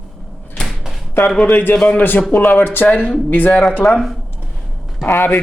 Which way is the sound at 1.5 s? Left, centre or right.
Left.